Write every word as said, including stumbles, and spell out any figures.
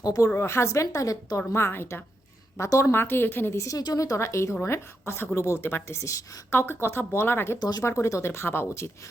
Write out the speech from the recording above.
অপুর হাজব্যান্ড, তাহলে তোর মা এটা, বা তোর মাকে এখানে দিছিস, এই জন্যই তোরা এই ধরনের কথাগুলো বলতে পারতেছিস। কাউকে কথা বলার আগে দশবার করে তোদের ভাবা উচিত।